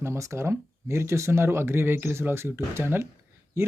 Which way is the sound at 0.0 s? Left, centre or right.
Right.